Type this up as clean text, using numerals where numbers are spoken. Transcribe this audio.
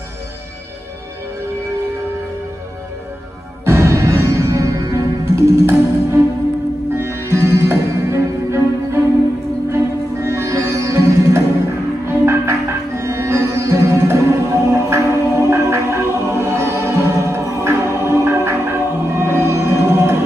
(no speech)